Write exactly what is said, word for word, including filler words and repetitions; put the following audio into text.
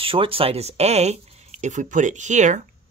Short side is A. If we put it here,